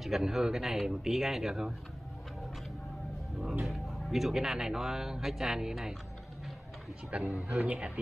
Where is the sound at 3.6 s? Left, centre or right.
Centre.